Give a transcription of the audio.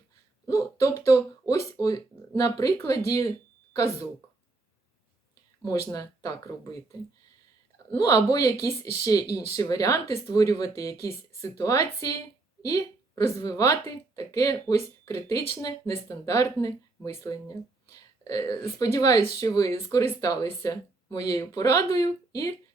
Ну, тобто, ось на прикладі казок можна так робити. Ну, або якісь ще інші варіанти, створювати якісь ситуації і розвивати таке ось критичне, нестандартне мислення. Сподіваюсь, що ви скористалися моєю порадою і